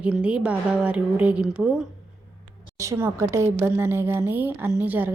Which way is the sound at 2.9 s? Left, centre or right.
Right.